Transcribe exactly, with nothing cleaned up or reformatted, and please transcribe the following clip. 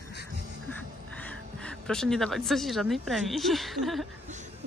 Proszę nie dawać Zosi żadnej premii.